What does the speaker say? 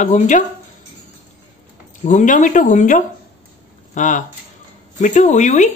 घूम जाओ, घूम जाओ मिट्टू, घूम जाओ। हाँ मिट्टू, हुई हुई।